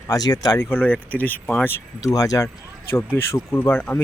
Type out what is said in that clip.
আজকের তারিখ হলো 31/5/2024 শুক্রবার। আমি।